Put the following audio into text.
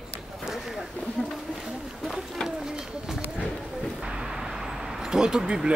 Хто тобі, бля?